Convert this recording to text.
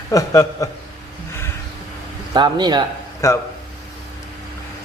ตามนี่แหละ ครับ